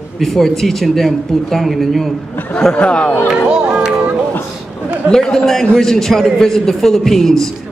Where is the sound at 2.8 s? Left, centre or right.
Left.